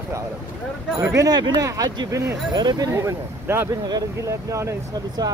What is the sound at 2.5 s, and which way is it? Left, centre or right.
Speech, right.